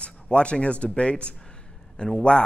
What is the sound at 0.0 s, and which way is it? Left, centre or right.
Speech, left.